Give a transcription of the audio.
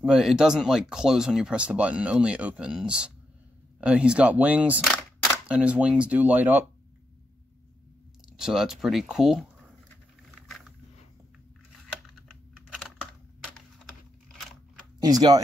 But it doesn't, like, close when you press the button, only opens. He's got wings, and his wings do light up. So that's pretty cool. He's got